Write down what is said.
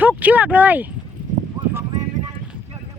ทุกเชือกเลย